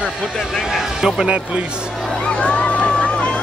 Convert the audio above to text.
Put that thing down. Open that, please.